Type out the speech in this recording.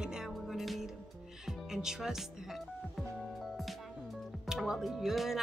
Now we're going to need them. And trust that while you and